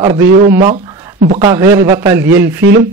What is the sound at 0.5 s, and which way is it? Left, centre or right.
Speech, centre.